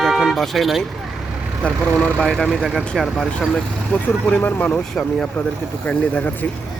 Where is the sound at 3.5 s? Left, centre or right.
Centre.